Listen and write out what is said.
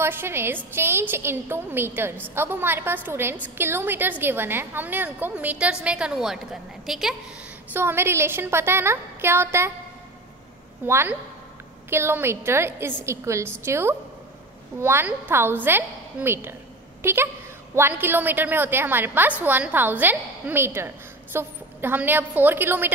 Question is change into meters. अब हमारे पास students kilometres given है, हमने उनको मीटर्स में कन्वर्ट करना है, ठीक है। सो हमें रिलेशन पता है ना क्या होता है, 1 kilometre is equals to 1000 metre, ठीक है। 1 किलोमीटर में होते हैं हमारे पास 1000 मीटर। सो हमने अब 4 किलोमीटर।